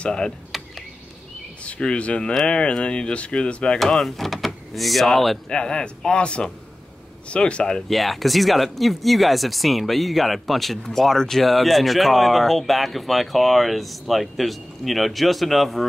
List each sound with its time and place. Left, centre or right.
0.0 s a man's voice: centre
0.5 s a sound: centre
1.6 s speech: left
3.8 s speech: centre
5.5 s a man's voice: centre
7.9 s speech: centre